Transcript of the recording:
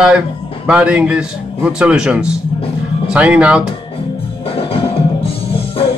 Bad English, good solutions. Signing out.